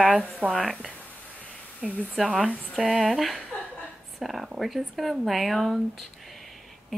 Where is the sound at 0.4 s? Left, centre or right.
Left.